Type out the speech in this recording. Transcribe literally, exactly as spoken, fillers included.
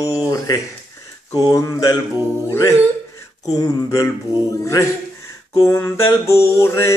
பூரே கூந்தல் பூரே கூந்தல் பூரே கூந்தல் பூரே.